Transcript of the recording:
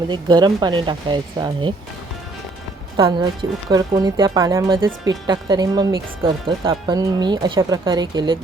गरम पाणी टाकायचं आहे. तांदळाची उकड कोणी त्या पाण्यामध्येच पीठ टाकताना मग मिक्स करतं, तर मी अशा प्रकारे केले.